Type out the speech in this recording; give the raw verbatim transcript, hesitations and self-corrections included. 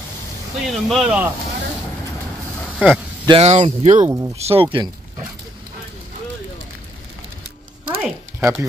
Clean the mud off. Down, you're soaking. Hi. Happy